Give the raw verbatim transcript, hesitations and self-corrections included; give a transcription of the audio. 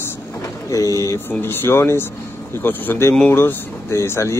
Eh, fundiciones y construcción de muros de salida.